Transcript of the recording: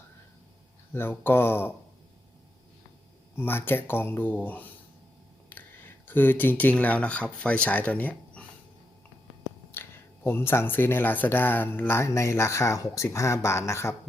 แล้วก็ มาแกะกล่องดู คือจริงๆแล้วนะครับ ไฟฉายตัวนี้ ผมสั่งซื้อใน Lazada ในราคา 65 บาทนะครับ